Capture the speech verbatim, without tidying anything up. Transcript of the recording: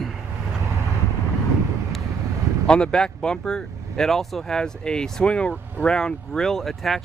On the back bumper, it also has a swing around grill attachment.